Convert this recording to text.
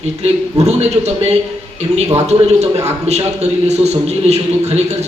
એટલે ગુરુને જો તમે, એમની વાતોને જો તમે આત્મસાત કરી લેશો, સમજી લેશો, તો ખરેખર.